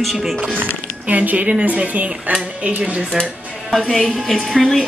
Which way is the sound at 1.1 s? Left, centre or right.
Right.